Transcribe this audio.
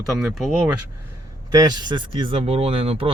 Там не половиш. Теж все скрізь заборонено. Просто.